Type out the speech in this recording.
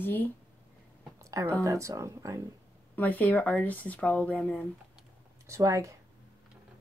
I wrote that song. My favorite artist is probably Eminem. Swag.